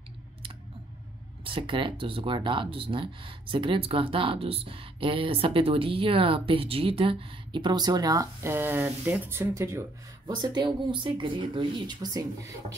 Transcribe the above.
Secretos guardados, né? Segredos guardados, sabedoria perdida, e para você olhar dentro do seu interior. Você tem algum segredo aí, tipo assim, que